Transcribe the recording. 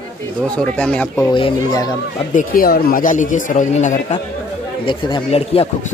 200 रुपये में आपको ये मिल जाएगा। अब देखिए और मज़ा लीजिए सरोजनी नगर का। देख सकते हैं अब लड़कियाँ खूबसूरत।